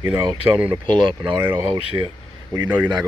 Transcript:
You know, telling them to pull up and all that old whole shit when you know you're not